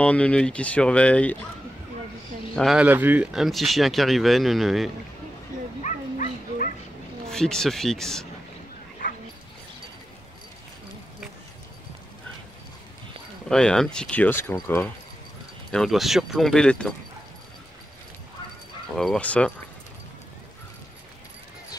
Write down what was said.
Nounouille qui surveille. Ah, elle a vu un petit chien qui arrivait, Nounouille. Fixe, fixe. Ouais, il y a un petit kiosque encore. Et on doit surplomber l'étang. On va voir ça.